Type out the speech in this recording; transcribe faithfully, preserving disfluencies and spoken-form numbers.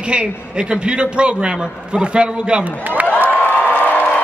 Became a computer programmer for the federal government.